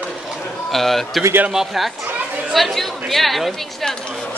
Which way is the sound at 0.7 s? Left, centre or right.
Centre.